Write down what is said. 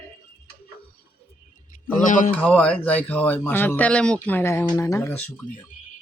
আল্লাহ পাক খাওয়ায়, যাই খাওয়ায়, মাশাআল্লাহ। তেলে মুখ মারা মনে হয় না। আল্লাহর শুকরিয়া।